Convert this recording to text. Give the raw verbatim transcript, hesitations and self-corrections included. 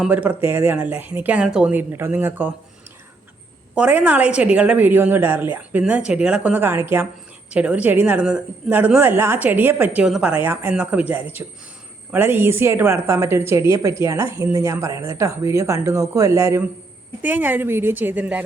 ഒരു പ്രത്യേകതയാണല്ലേ? എനിക്കങ്ങനെ തോന്നിയിട്ടുണ്ട് കേട്ടോ. നിങ്ങൾക്കോ? കുറേ നാളായി ചെടികളുടെ വീഡിയോ ഒന്നും ഇടാറില്ല. പിന്നെ ചെടികളൊക്കെ ഒന്ന് കാണിക്കാം, ചെടി ഒരു ചെടി നടുന്നത് നടുന്നതല്ല, ആ ചെടിയെ പറ്റി ഒന്ന് പറയാം എന്നൊക്കെ വിചാരിച്ചു. വളരെ ഈസി ആയിട്ട് വളർത്താൻ പറ്റിയ ഒരു ചെടിയെ പറ്റിയാണ് ഇന്ന് ഞാൻ പറയണത് കേട്ടോ. വീഡിയോ കണ്ടു നോക്കൂ എല്ലാവരും. നേരത്തെ ഞാനൊരു വീഡിയോ ചെയ്തിട്ടുണ്ടായിരുന്നു.